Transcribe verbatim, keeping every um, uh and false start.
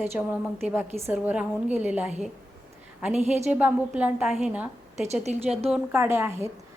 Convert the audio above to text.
त्याच्यामुळं मग ते बाकी सर्व राहून गेलेलं आहे. आणि हे जे बांबू प्लांट आहे ना, त्याच्यातील ज्या दोन काड्या आहेत.